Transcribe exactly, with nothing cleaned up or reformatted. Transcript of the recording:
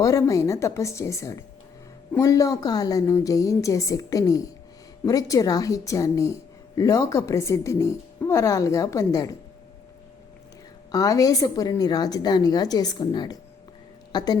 ఘోరమైన తపస్సు చేశాడు. ముల్లోకాలను జయించే శక్తిని, మృత్యురాహిత్యాన్ని, లోక ప్రసిద్ధిని వరాలుగా పొందాడు. ఆవేశపురిని రాజధానిగా చేసుకున్నాడు. అతని.